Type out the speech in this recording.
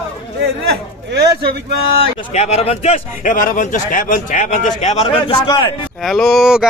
কে 1250, এ 1250, কে 50, 50, কে 1250 কয়। হ্যালো।